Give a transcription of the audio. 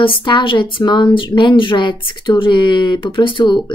Starzec, mędrzec, który po prostu